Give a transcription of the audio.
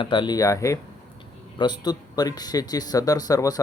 आली आहे. प्रस्तुत परीक्षेची सदर सर्व.